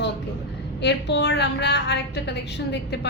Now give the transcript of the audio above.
ওকে, এরপর আমরা আরেকটা কালেকশন দেখতে।